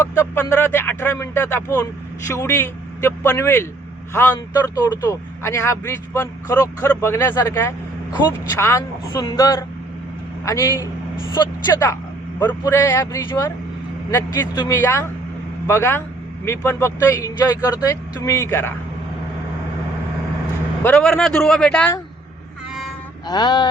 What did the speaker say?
फक्त 15 ते 18 मिनिटात आपण शिवडी ते पनवेल हा अंतर तोडतो आणि हा ब्रिज पण खरोखर बघण्यासारखा आहे. खूप छान, सुंदर आणि स्वच्छता भरपूर आहे ह्या ब्रिजवर. नक्कीच तुम्ही या, बघा. मी पण बघतोय, एन्जॉय करतोय, तुम्हीही करा. बरोबर ना ध्रुवा बेटा? हा.